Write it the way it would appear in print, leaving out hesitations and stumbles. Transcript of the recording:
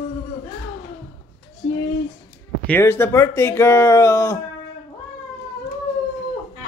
Here's the birthday girl.